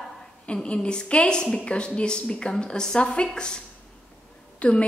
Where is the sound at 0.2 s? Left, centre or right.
Centre.